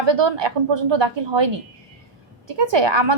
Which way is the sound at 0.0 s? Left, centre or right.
Right.